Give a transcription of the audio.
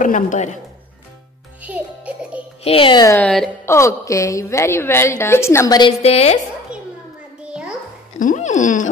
Number. Here. Okay, very well done. Which number is this? Okay, Mama dear.